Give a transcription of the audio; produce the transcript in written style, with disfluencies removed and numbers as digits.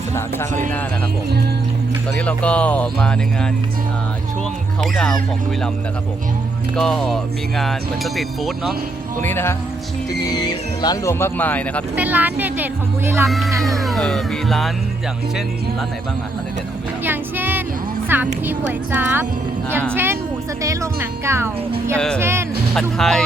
สนามช้างอารีนานะครับผม ตอนนี้เราก็มาในงานช่วงเขาดาวน์ของบุรีรัมย์นะครับผม ก็มีงานเหมือน street food เนาะ ตรงนี้นะฮะ จะมีร้านรวงมากมายนะครับ เป็นร้านเด็ดๆของบุรีรัมย์ทั้งนั้นเลย เออมีร้านอย่างเช่นร้านไหนบ้างอะร้านเด็ดๆของบุรีรัมย์ อย่างเช่นสามทีก๋วยจั๊บ อย่างเช่นหมูสะเต๊ะโรงหนังเก่า อย่างเช่น ผัดไทย